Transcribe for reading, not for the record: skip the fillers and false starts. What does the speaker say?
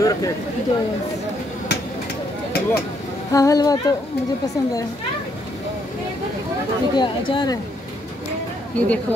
दो। हाँ हलवा तो मुझे पसंद है। ये क्या अचार है? ये देखो।